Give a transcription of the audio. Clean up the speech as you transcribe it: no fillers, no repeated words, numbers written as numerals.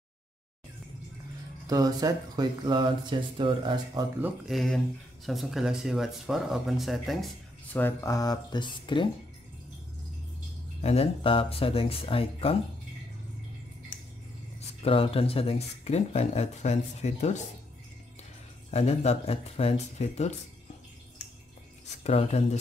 To set quick launch gesture as Outlook in Samsung Galaxy Watch 4, open settings, swipe up the screen, and then tap settings icon. Scroll down settings screen, find advanced features, and then tap advanced features. Scroll down the